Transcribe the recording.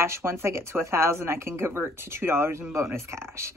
Once I get to 1,000, I can convert to $2 in bonus cash.